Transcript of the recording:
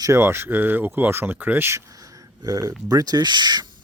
Şey var, okul var şu anda, kreş. British.